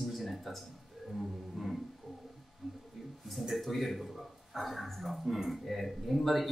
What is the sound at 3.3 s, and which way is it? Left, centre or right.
A man's voice, centre.